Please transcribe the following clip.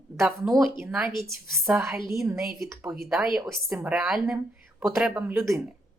Давно і навіть взагалі не відповідає ось цим реальним потребам людини.